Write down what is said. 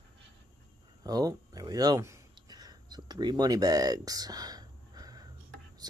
Oh, there we go. So 3 money bags.